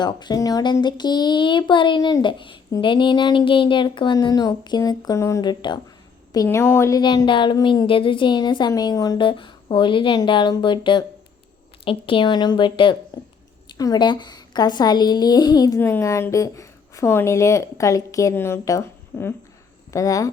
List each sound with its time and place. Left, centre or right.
0.0 s a woman's voice: centre